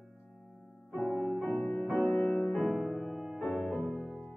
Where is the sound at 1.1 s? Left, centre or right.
Centre.